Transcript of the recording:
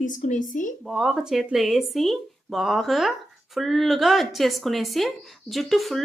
తీసుకునేసి బాగా చేతిలో వేసి బాగా ఫుల్గా చేసుకునేసి జుట్టు ఫుల్.